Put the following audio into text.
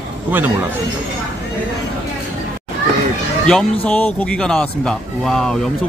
꿈에도 몰랐습니다. 염소 고기가 나왔습니다. 와우, 염소.